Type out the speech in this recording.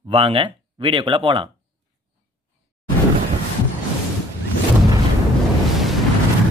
வாங்க வீடியோக்குள்ளே போகலாம்.